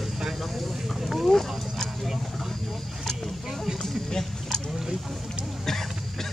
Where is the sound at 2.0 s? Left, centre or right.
Centre.